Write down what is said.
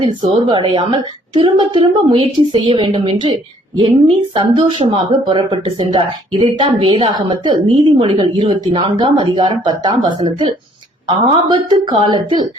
சோர்வு அடையாமல் திரும்ப திரும்ப முயற்சி செய்ய வேண்டும் என்று எண்ணி சந்தோஷமாக புறப்பட்டு சென்றார். இதைத்தான் வேதாகமத்தில் நீதிமொழிகள் 24ஆம் அதிகாரம் 10ஆம் வசனத்தில் ஆபத்து காலத்தில்